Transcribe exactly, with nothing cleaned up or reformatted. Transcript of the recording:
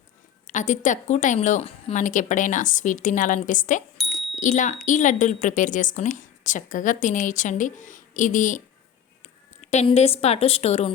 అతి తక్కువ టైంలో మనకి ఎప్పుడైనా స్వీట్ తినాలనిపిస్తే ఇలా ఈ లడ్డూలు ప్రిపేర్ చేసుకుని చక్కగా తినేయచ్చండి. ఇది టెన్ డేస్ పాటు స్టోర్.